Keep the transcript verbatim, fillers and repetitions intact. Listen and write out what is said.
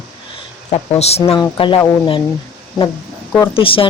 Tapos nang kalaunan, nagkorte siya.